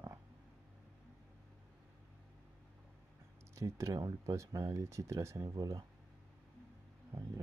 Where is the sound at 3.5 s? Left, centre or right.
Right.